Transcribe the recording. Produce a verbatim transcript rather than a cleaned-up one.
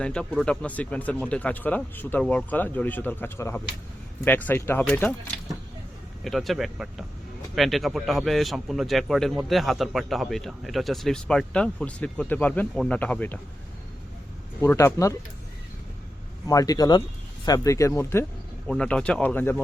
ডিজাইনটা পুরোটা আপনার সিকোয়েন্সের মধ্যে কাজ করা, সুতার ওয়ার্ক করা, জড়ি সুতার কাজ করা হবে। ব্যাক সাইডটা হবে এটা, এটা হচ্ছে ব্যাক পার্টটা। প্যান্টের কাপড়টা হবে সম্পূর্ণ জ্যাকওয়ার্ডের মধ্যে, হাতার পার্টটা হবে এটা, এটা হচ্ছে স্লিভস পার্টটা, ফুল স্লিভ করতে পারবেন। ওড়নাটা হবে এটা, পুরোটা আপনার মাল্টি কালার ফ্যাব্রিকের মধ্যে, ওড়নাটা হচ্ছে অর্গানজার।